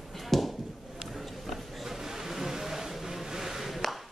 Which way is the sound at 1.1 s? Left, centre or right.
Centre.